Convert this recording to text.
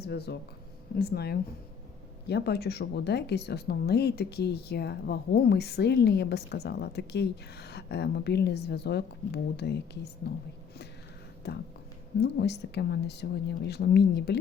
Зв'язок. Не знаю. Я бачу, що буде якийсь основний такий вагомий, сильний, я би сказала, такий мобільний зв'язок буде якийсь новий. Так, ну ось таке в мене сьогодні вийшло міні-бліц.